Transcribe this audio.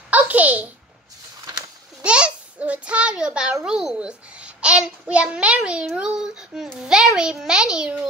Okay, this will tell you about rules, and we have many rules, very many rules.